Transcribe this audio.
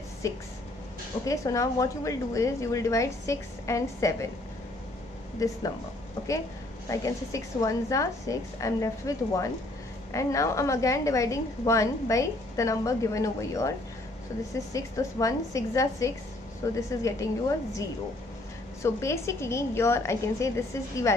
6. Okay, so now what you will do is you will divide 6 and 7, this number. Okay, so I can say 6 ones are 6, I'm left with 1, and now I'm again dividing 1 by the number given over here. So this is 6, so 1 6 are 6, so this is getting you a 0. So basically here I can say this is the value.